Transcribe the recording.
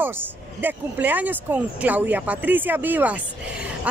De cumpleaños con Claudia Patricia Vivas.